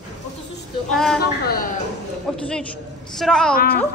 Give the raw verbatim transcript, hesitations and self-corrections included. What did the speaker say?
otuz üçdür. Hə. otuz üç. Sıra altı.